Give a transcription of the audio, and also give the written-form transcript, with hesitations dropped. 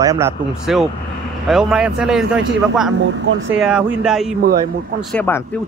Em là Tùng Xe Ộp. Hôm nay em sẽ lên cho anh chị và các bạn một con xe Hyundai i10, một con xe bản tiêu.